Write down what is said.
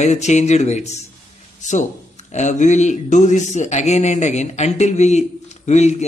By the changed weights. So we will do this again and again until we will